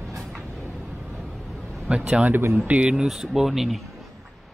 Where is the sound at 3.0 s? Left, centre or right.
Centre.